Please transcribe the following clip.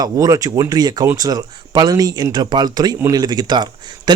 ஊராட்சி ஒன்றிய கவுன்சிலர் பழனி என்ற பால்துறை முன்னிலை வகித்தார்.